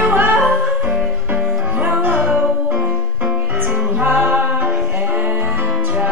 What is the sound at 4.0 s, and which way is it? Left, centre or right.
Music, right.